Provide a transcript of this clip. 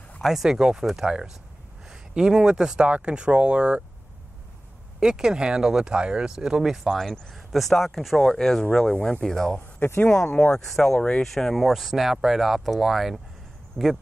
I say go for the tires. Even with the stock controller, it can handle the tires. It'll be fine. The stock controller is really wimpy though. If you want more acceleration and more snap right off the line, get